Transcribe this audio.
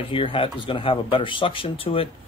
Here is going to have a better suction to it.